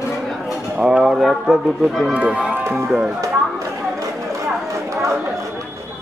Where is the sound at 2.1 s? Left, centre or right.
Centre.